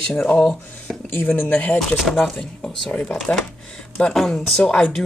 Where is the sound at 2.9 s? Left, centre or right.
Left.